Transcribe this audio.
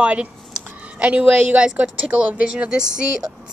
Anyway, you guys got to take a little vision of this seat.